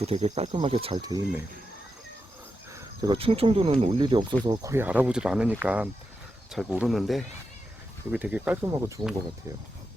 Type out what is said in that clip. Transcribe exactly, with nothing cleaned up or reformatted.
되게 깔끔하게 잘 돼 있네요. 제가 충청도는 올 일이 없어서 거의 알아보질 않으니까 잘 모르는데 여기 되게 깔끔하고 좋은 것 같아요.